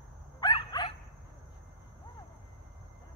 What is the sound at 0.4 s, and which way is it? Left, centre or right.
Dog, centre.